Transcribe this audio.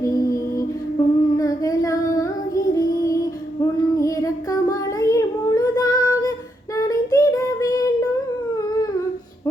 உன்னகலாகிறேன், உன் இரக்கமலையில் முழுதாக நனைந்திட வேண்டும்.